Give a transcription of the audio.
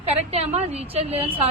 కరెక్టే అమ్మా, అది ఇచ్చేది లేదని సార్.